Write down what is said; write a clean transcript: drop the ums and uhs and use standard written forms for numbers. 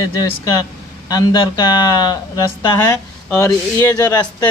जो इसका अंदर का रास्ता है और ये जो रास्ते।